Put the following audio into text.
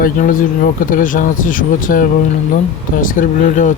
টেকনোলজির পক্ষ থেকে জানাচ্ছি শুভেচ্ছা এবং অভিনন্দন। তো আজকের ভিডিওটা।